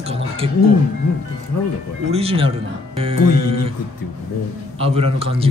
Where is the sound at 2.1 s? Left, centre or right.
Centre.